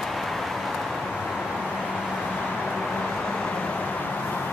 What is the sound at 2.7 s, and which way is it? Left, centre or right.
Vehicle, centre.